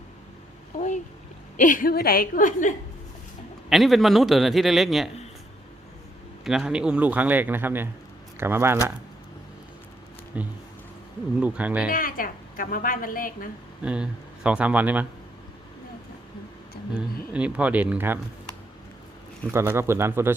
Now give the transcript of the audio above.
โอ้ยเอ๊ะเมื่อไหร่คุณ อันนี้เป็นมนุษย์เหรอเนี่ยที่เล็กๆเงี้ยนะอันนี้อุ้มลูกครั้งแรกนะครับ เนี่ย กลับมาบ้านละนี่อุ้มลูกครั้งแรก น่าจะกลับมาบ้านวันแรกนะ เออ2-3 วันได้มั้ย น่าจะจำ เอออันนี้พ่อเด่นครับเมื่อก่อนเราก็เปิดร้านโฟโต้